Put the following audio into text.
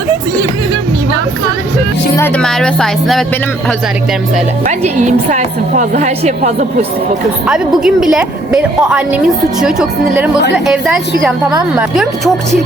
Yemin ediyorum midem kalktı. Şimdi hadi Merve saysın. Evet, benim özelliklerimi söyle. Bence iyimsersin fazla. Her şeye fazla pozitif bakıyorsun. Abi bugün bile ben o annemin suçu, çok sinirlerim bozuluyor. Evden çıkacağım, tamam mı? Diyorum ki çok çirkin.